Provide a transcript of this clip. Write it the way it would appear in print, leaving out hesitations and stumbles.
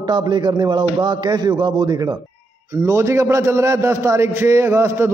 Play करने वाला होगा, कैसे होगा वो देखना। लॉजिक अपना चल रहा है 10 तारीख से अगस्त।